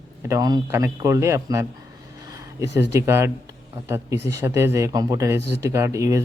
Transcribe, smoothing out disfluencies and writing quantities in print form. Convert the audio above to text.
এটা on connect করলে আপনার এসএসডি কার্ড, অর্থাৎ পিসির সাথে যে computer SSD card,